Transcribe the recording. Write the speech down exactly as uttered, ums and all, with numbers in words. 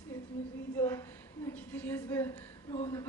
Света не видела, ноги-то резвые, ровно.